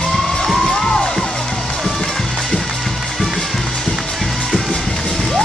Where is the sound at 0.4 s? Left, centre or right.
Centre.